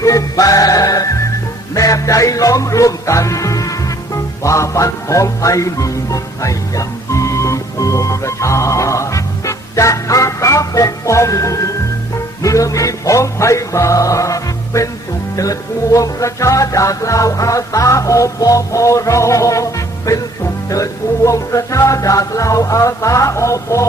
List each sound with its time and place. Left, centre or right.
0.0 s music: left